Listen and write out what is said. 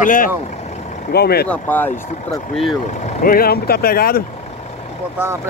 Filé? Igualmente. Tudo na paz, tudo tranquilo. Hoje nós vamos botar pegado. Vou botar uma